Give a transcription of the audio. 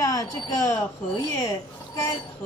这个荷叶，该。